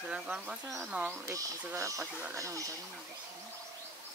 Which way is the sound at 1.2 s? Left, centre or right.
Right.